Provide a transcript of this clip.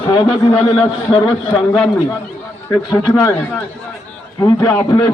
सहभागी झालेल्या सर्व संघांनी एक सूचना आहे की जे आपले.